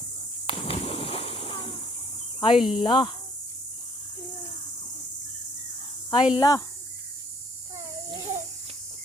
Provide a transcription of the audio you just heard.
Ailah. Ailah.